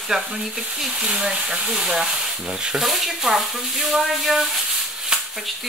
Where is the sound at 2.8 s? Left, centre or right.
Centre.